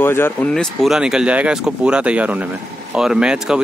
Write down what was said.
2019 पूरा निकल जाएगा इसको पूरा तैयार होने में। और मैच कब?